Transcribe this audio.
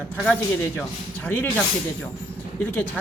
작아지게 되죠. 자리를 잡게 되죠. 이렇게.